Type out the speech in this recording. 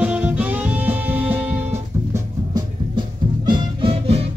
(no speech)